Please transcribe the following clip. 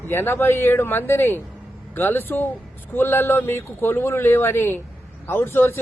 87 మందిని గర్ల్స్ స్కూళ్లలో మీకు కొలువులు లేవని అవుట్సోర్సింగ్.